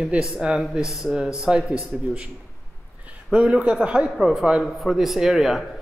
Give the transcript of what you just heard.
This and this site distribution. When we look at the height profile for this area,